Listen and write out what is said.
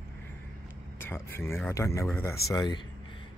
type thing there. I don't know whether that's a